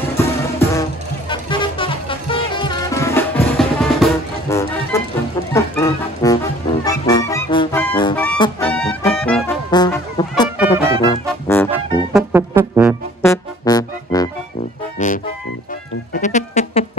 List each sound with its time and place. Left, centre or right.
0.2 s music: centre
9.7 s music: centre
11.7 s music: centre
13.2 s music: centre
15.0 s music: left